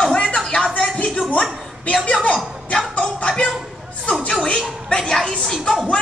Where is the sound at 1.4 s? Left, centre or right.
Left.